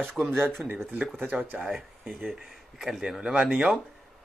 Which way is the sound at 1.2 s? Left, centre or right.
Right.